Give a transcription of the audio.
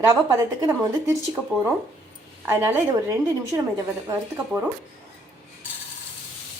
ரவை பதத்துக்கு நம்ம வந்து திரிச்சிக்க போகிறோம். அதனால் இதை ஒரு 2 நிமிஷம் நம்ம இதை வறுத்துக்க போகிறோம்.